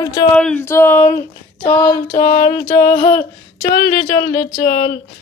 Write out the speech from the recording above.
চল চল চল চল চল চল রে চল রে চল।